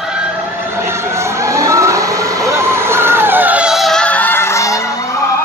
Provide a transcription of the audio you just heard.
Oder?